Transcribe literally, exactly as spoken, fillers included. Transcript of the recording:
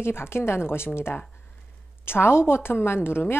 바뀐다는 것입니다. 좌우 버튼만 누르면.